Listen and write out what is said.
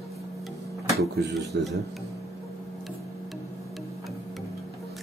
900 dedi.